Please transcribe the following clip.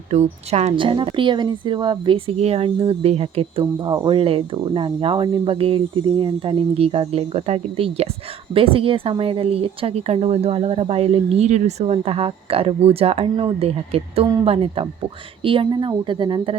YouTube channel. ಜನಪ್ರಿಯವೆನಿಸಿರುವ ಬೇಸಿಗೆಯ ಹಣ್ಣು ದೇಹಕ್ಕೆ ತುಂಬ ಒಳ್ಳೆಯದು. ನಾನು ಯಾವ ಹಣ್ಣಿನ ಬಗ್ಗೆ ಹೇಳ್ತಿದ್ದೀನಿ ಅಂತ ನಿಮ್ಗೆ ಈಗಾಗಲೇ ಗೊತ್ತಾಗಿದ್ದೆ. ಎಸ್, ಬೇಸಿಗೆಯ ಸಮಯದಲ್ಲಿ ಹೆಚ್ಚಾಗಿ ಕಂಡುಬಂದು ಹಲವರ ಬಾಯಲ್ಲಿ ನೀರಿರಿಸುವಂತಹ ಕರ್ಬೂಜ ಹಣ್ಣು ದೇಹಕ್ಕೆ ತುಂಬಾ ತಂಪು. ಈ ಹಣ್ಣನ್ನು ಊಟದ ನಂತರ.